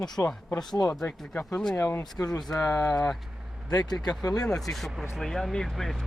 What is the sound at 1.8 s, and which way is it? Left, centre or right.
Speech, left.